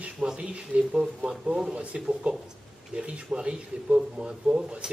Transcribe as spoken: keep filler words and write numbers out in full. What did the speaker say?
Moins riches, les pauvres moins pauvres, c'est pour quand? Les riches moins riches, les pauvres moins pauvres, c'est